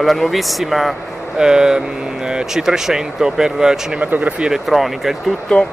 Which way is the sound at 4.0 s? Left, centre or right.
Right.